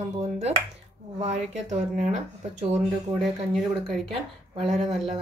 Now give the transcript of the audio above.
പോകുന്നത് വാഴയ്ക്ക തോരനാണ്. അപ്പോൾ ചോറിന്റെ കൂടെ കഞ്ഞിയുടെ കൂടെ കഴിക്കാൻ വളരെ നല്ലതാണ്.